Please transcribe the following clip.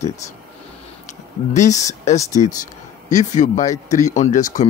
This estate, if you buy 300 square